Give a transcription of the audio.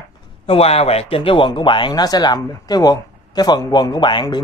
Nó qua vẹt trên cái quần của bạn, nó sẽ làm cái phần quần của bạn bị.